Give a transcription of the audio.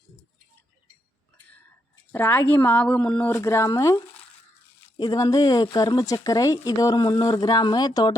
ராகி மாவு 300 கிராமு. இது வந்து கரும்பு சர்க்கரை, இது ஒரு 300 கிராமு.